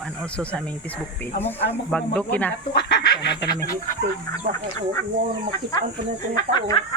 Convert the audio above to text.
And also sa aming Facebook page. Bagdoki na. Sana pa namin. Wow, makitaan ko na itong tao.